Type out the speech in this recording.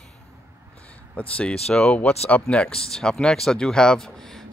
Let's see, so what's up next? Up next, I do have